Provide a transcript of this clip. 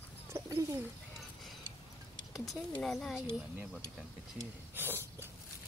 Kecil lagi. Pancingannya buat ikan kecil.